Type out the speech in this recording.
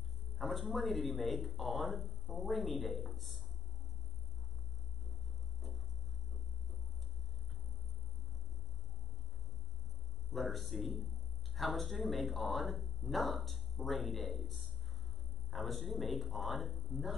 How much money did he make on rainy days? Letter C. How much did he make on not rainy days? How much did he make on not